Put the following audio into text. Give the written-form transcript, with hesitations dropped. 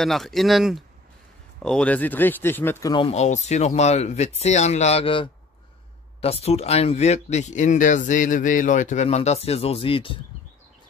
Nach innen. Oh, der sieht richtig mitgenommen aus. Hier nochmal WC-Anlage. Das tut einem wirklich in der Seele weh, Leute, wenn man das hier so sieht.